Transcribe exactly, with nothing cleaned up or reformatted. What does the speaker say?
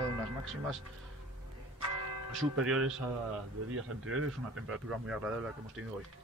Unas máximas superiores a de días anteriores, una temperatura muy agradable la que hemos tenido hoy.